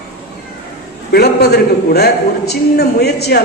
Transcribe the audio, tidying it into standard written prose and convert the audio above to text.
பிளப்பதற்கு கூட ஒரு சின்ன முயற்சியால்.